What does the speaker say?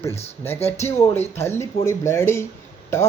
Negative പൊളി, തല്ലിപ്പൊളി, bloody.